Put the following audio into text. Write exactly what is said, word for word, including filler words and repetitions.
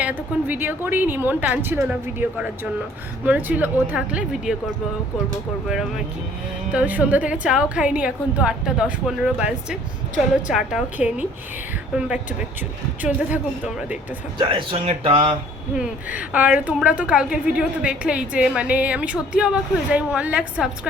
এতক্ষণ ভিডিও করিনি, মন টানছিল না ভিডিও করার জন্য, মনে হচ্ছিল ও থাকলে ভিডিও করবো করবো করবো এরকম আর কি। তো সন্ধ্যা থেকে চাও খাইনি, এখন তো আটটা দশ পনেরো বাজছে। চলো চাটাও খেয়ে নিই। Back to back চলতে থাকুন, তোমরা দেখতে থাকো। চায়ের সঙ্গে টা। হুম, আর তোমরা তো কালকের ভিডিও তো দেখলেই যে মানে আমি সত্যি অবাক হয়ে যাই, ওয়ান লাখ সাবস্ক্রাইব।